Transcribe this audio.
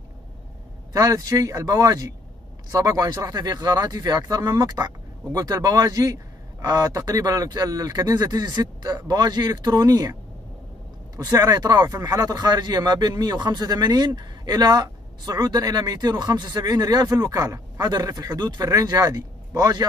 ثالث شيء البواجي، سبق وأن شرحتها في قناتي في أكثر من مقطع، وقلت البواجي تقريبا الكادينزا تجي 6 بواجي إلكترونية، وسعرها يتراوح في المحلات الخارجية ما بين 185 إلى صعودا إلى 275 ريال في الوكالة، هذا في الحدود في ال range هذه بواجي.